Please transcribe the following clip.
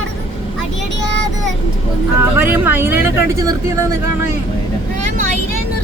അടിയടിയാത് വരഞ്ഞു പോകുന്നു. അവര് മൈനേനെ കണ്ടിച്ച് നിർത്തിയതാന്ന് കാണാൻ. മൈന. മയിലെ.